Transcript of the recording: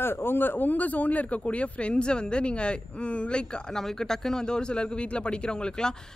உங்கள் ஜோனில் இருக்கக்கூடிய ஃப்ரெண்ட்ஸை வந்து நீங்கள் லைக் நம்மளுக்கு டக்குன்னு வந்து ஒரு சிலருக்கு வீட்டில் படிக்கிறவங்களுக்குலாம்.